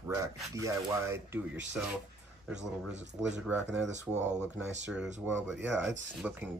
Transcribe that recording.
Rack DIY, do it yourself. There's a little lizard rack in there. This will all look nicer as well, but yeah, it's looking